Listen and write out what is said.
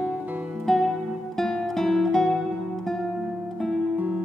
(no speech)